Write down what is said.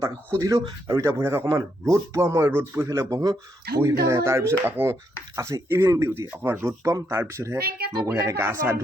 তাকে সুধিলোঁ। আৰু এতিয়া বঢ়িয়াকৈ অকণমান ৰ'দ পোৱা, মই ৰ'দ পৰি পেলাই বহোঁ, বহি পেলাই তাৰপিছত আকৌ আছে ইভিনিং ডিউটি, অকণমান ৰ'দ পাম, তাৰপিছতহে মই বঢ়িয়াকৈ গা চা।